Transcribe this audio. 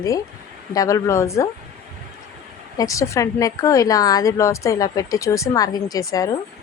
Double blouse. Next front neck ఇలా ఆది బ్లౌజ్తో ఇలా పెట్టి చూసి మార్కింగ్ చేశారు.